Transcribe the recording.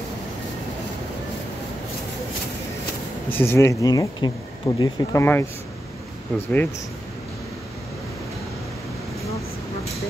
Esses verdinhos, né? Que podia ficar mais... Os verdes. Nossa,